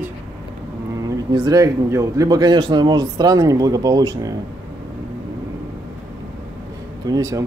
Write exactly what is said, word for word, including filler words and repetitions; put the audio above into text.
Ведь не зря их не делают. Либо, конечно, может, страны неблагополучные. Тунисе.